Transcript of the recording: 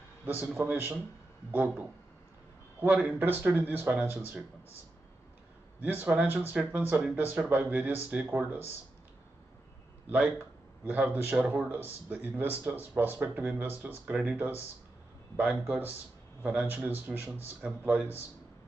this information go to? Who are interested in these financial statements? These financial statements are interested by various stakeholders, like we have the shareholders, the investors, prospective investors, creditors, bankers, financial institutions, employees.